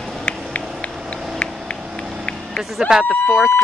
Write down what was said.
This is about the fourth